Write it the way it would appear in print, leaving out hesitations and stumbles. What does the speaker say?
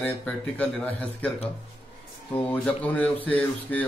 Practical लेना health care का, तो जब हमने उससे उसके।